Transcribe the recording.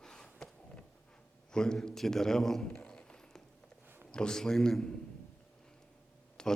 Ви ті дерева, рослини,